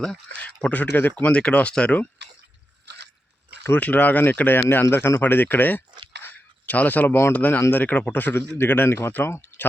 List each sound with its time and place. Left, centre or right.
0.3 s speech: left
3.6 s speech: left
6.2 s a sound: left
7.3 s speech: left